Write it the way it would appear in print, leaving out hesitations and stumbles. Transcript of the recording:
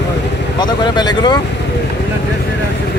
কত করে বেল এগুলো?